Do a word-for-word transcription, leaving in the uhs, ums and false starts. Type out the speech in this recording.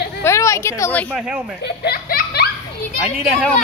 Where do I get the Okay, where's my helmet? I need a helmet.